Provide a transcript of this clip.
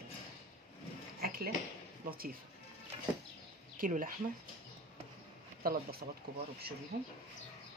اكله لطيفة. كيلو لحمه، 3 بصلات كبار وبشريهم.